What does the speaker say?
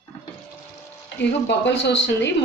ఇదిగో బబుల్స్ వస్తుంది.